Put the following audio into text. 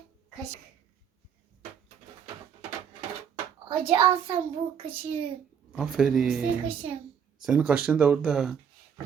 Kaşık. Acı alsam bu kaşığı. Aferin. Senin kaşığın. Senin kaşığın da orada.